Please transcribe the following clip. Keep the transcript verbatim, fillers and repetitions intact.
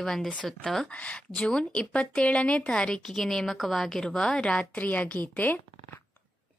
ವಂದಿಸುತ್ತಾ June ಇಪ್ಪತ್ತೇಳನೇ ತಾರೀಕಿಗೆ ನೇಮಕವಾಗಿರುವ ರಾತ್ರಿಯ ಗೀತೆ.